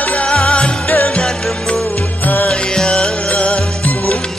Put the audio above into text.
Denganmu ayah.